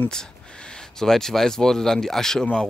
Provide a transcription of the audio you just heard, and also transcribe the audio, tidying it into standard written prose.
Und soweit ich weiß, wurde dann die Asche immer